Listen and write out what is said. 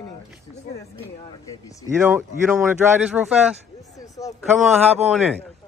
Look at this, Keon. You don't want to drive this real fast? It's too slow. Come on, hop on in it.